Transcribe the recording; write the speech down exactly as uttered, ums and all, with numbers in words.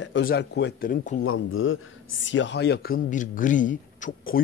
Özel kuvvetlerin kullandığı siyaha yakın bir gri, çok koyu.